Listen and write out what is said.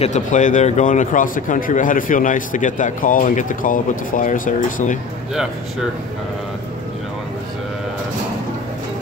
Get to play there, going across the country, but it had to feel nice to get that call and get the call up with the Flyers there recently. Yeah, for sure. It was.